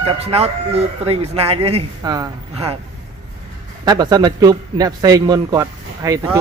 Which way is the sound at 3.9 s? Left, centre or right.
Centre.